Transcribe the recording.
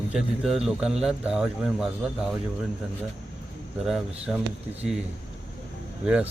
आमच्या तिथं लोकांना 10 वाजेपर्यंत वाजवा, 10 वाजेपर्यंत त्यांचा जरा विश्रांतीची वेळ.